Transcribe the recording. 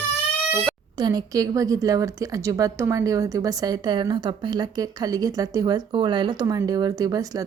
त्याने केक बघितल्यावरती अजिबात तो मांडीवरती बसायला तयार नव्हता. पहिला केक खाली घेतला तेव्हाच ओवाळायला तो मांडीवरती बसला.